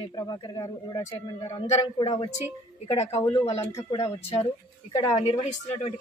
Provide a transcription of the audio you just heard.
ప్రభాకర్ గారు, కూడా చైర్మన్ గారు అందరం కూడా వచ్చి ఇక్కడ కవులు వాళ్ళంతా కూడా వచ్చారు. ఇక్కడ నిర్వహిస్తున్నటువంటి.